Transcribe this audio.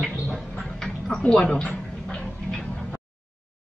Aqua dong.